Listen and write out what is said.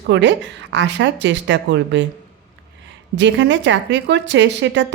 করে আসার চেষ্টা করবে। যেখানে চাকরি করছে সেটা তো।